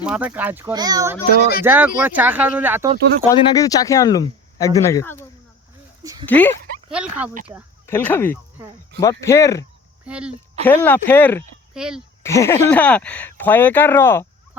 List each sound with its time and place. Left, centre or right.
0.0 s speech: centre
1.4 s speech: left
1.6 s speech: centre
3.2 s speech: centre
6.0 s speech: centre
6.2 s speech: centre
7.9 s speech: centre
10.1 s speech: centre